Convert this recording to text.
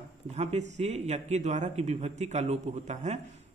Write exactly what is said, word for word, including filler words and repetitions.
जहाँ पे से या के द्वारा की विभक्ति का लोप होता है।